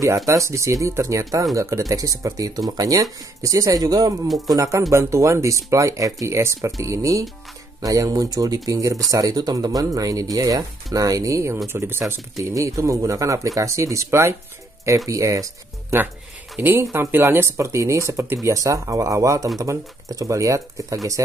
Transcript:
Di atas di sini ternyata nggak kedeteksi seperti itu. Makanya di sini saya juga menggunakan bantuan display FPS seperti ini. Nah, yang muncul di pinggir besar itu teman-teman, nah ini dia ya. Nah, ini yang muncul di besar seperti ini itu menggunakan aplikasi display FPS. Nah, ini tampilannya seperti ini, seperti biasa awal-awal teman-teman. Kita coba lihat, kita geser.